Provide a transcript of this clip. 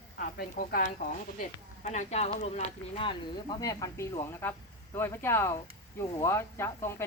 เป็นโครงการของสมเด็จพระนางเจ้าพระบรมราชินีนาถหรือพระแม่พันปีหลวงนะครับ โดยพระเจ้าอยู่หัวจะทรงเป็น